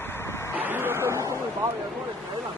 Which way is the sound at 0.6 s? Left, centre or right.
Right.